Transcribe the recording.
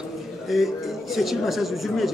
Seçilməsəz üzülməyəcəksiniz.